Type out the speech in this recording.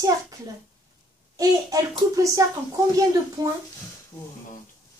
Cercle. Et elle coupe le cercle en combien de points?